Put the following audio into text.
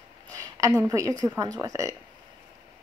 And then put your coupons with it.